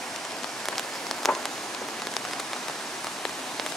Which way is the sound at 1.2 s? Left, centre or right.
Centre.